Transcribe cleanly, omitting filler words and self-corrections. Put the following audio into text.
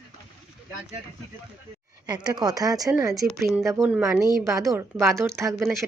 একটা কথা আছে না যে বৃন্দাবন মানেই বাঁদর, বাঁদর থাকবে না।